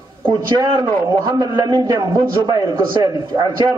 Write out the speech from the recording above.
Ku Ceerno Muhammad Lamin Dem bun Zubair, ku sedu Ceerno.